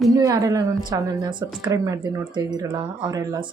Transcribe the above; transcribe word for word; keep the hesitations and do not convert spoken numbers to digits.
ಇನ್ನೂ ಯಾರೆಲ್ಲ ನನ್ನ ಚಾನಲ್ನ ಸಬ್ಸ್ಕ್ರೈಬ್ ಮಾಡದೆ ನೋಡ್ತಾ ಇದ್ದೀರಲ್ಲ, ಅವರೆಲ್ಲ.